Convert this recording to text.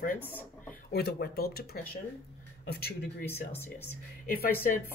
Or the wet bulb depression of 2 degrees Celsius. If I said